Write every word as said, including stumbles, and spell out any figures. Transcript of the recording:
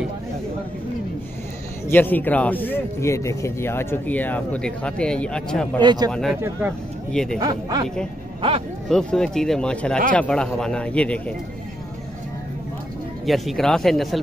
Jersey cross ये देखें जी आ चुकी है, आपको दिखाते हैं। ये अच्छा बड़ा हवाना, ये देखें, ठीक है, खूबसूरत चीज़ है माशाल्लाह, अच्छा बड़ा हवाना। ये देखें जर्सी क्रॉस है, नस्ल।